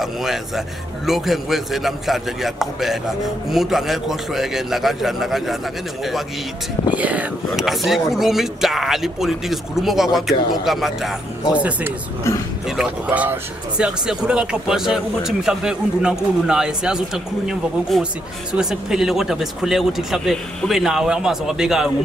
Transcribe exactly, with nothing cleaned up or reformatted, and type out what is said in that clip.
Ngiwenza lokho engikwenze namhlanje, kuyaqhubeka. Umuntu angekho ohlweke nakanjani nakanjani akene ngokwakithi. Yebo. Asiyikhuluma isidala ipolitiki, sikhuluma okwakwaXulu kaMadanga. Nkosi. Yilokho basho. Siyakhuleka Xobhashe ukuthi mhlambe undunankulu naye siyazi ukuthi akukhulunywa emva kwenkosi suke sekuphelile, kodwa besikhuleka ukuthi mhlambe kube nawe amazwi awabekayo.